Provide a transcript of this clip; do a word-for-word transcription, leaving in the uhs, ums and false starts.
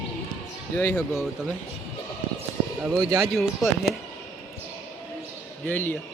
જોઈ શકો તમે, આ બહુ જાજુ ઉપર છે, જોઈ લ્યો.